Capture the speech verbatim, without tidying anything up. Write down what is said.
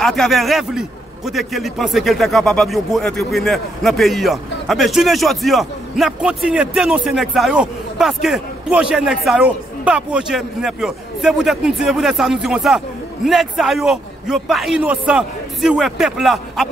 À travers rêve li, côté que li pense qu'elle était capable de un gros entrepreneur dans le pays. Ah ben, journée aujourd'hui, n'a continué de dénoncer nèg sa yo parce que projet nèg sa yo, pas projet nèg yo. C'est peut-être nous dire, peut-être ça nous dit comme ça. Nèg sa yo, yo pas innocent si ouais peuple là.